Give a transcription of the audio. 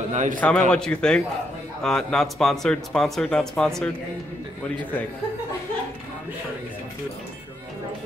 Comment what you think. Not sponsored, sponsored, not sponsored. What do you think?